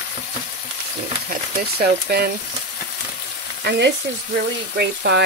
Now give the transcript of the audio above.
Cut this open. And this is really a great buy.